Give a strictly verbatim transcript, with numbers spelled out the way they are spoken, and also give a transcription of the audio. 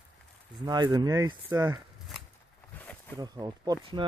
Znajdę miejsce, trochę odpocznę.